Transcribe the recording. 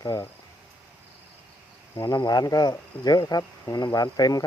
ก็ หัวน้ำหวานก็เยอะครับ หัวน้ำหวานเต็มครับ